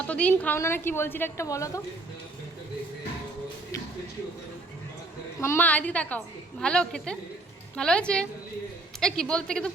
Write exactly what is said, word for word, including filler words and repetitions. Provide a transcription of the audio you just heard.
কতদিন খাও না, না কি বলছিলে একটা বলো তো। মাম্মা, এদিকে তাকাও। ভালো খেতে? ভালো হয়েছে? এ কি বলতে কিন্তু।